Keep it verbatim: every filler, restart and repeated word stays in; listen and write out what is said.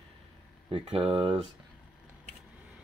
Because